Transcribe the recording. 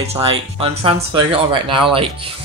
Like, I'm transferring it all right now, like,